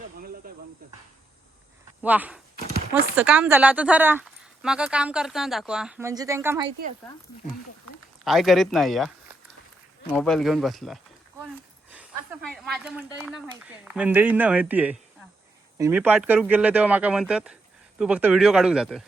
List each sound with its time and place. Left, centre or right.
0.4 s snake: right
2.0 s speech: centre
6.7 s speech: right
8.2 s speech: centre